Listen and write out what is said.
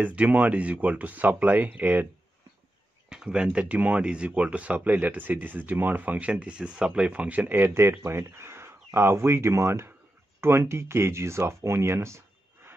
Demand is equal to supply. At when the demand is equal to supply, let us say this is demand function, this is supply function. At that point, we demand 20 kgs of onions.